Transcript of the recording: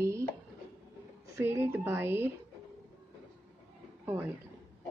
Be filled by oil.